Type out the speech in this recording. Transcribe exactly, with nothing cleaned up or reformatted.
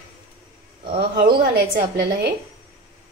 हळू घालायचं आहे आपल्याला हे.